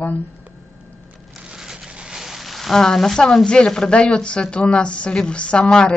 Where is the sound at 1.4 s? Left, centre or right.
Centre.